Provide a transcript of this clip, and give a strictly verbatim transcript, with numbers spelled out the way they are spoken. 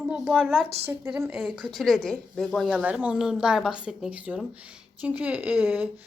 Bu, bu aralar çiçeklerim e, kötüledi. Begonyalarım. Ondan bahsetmek istiyorum. Çünkü e,